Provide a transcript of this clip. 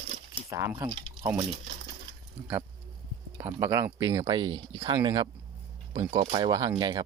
ที่สามข้างของมันนี่ ครับ ผ่านปากกำลังปีนขึ้นไปอีกข้างหนึ่งครับ เปิดกอไผ่ว่าห้างใหญ่ครับ